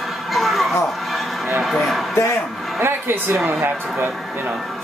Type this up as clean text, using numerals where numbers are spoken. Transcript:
Oh. Yeah. Damn. Damn! In that case, you don't really have to, but, you know.